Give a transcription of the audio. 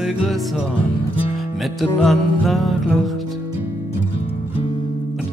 Größer miteinander gelacht. Und